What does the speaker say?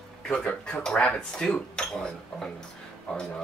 Cook rabbit stew on.